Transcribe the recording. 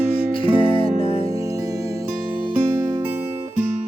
แค่ไหน